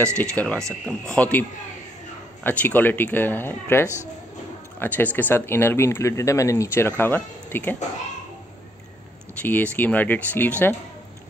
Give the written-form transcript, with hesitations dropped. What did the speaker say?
Stitch करवा सकते हैं। बहुत ही अच्छी क्वालिटी का है ड्रेस। अच्छा, इसके साथ इनर भी इंक्लूडेड है, मैंने नीचे रखा हुआ है, ठीक है। अच्छा, ये इसकी एम्ब्रॉयडर्ड स्लीव्स हैं।